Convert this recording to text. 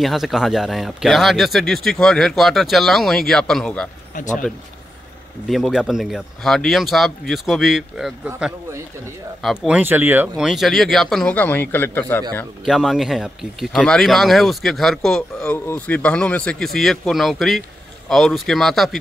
यहाँ से कहाँ जा रहे हैं आप? क्या यहाँ जैसे डिस्ट्रिक्ट हेडक्वार्टर चल रहा हूँ, वहीं ज्ञापन होगा। अच्छा। वहाँ पे डीएम को ज्ञापन देंगे आप? हाँ, डीएम साहब जिसको भी आप वहीं चलिए, वहीं चलिए, ज्ञापन होगा वहीं कलेक्टर साहब के यहाँ। क्या मांगे हैं आपकी? हमारी मांग है उसके घर को, उसकी बहनों में से किसी एक को नौकरी और उसके माता पिता।